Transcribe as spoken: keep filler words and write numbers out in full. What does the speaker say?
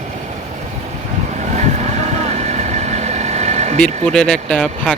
বীরপুরের একটা ফাঁকা।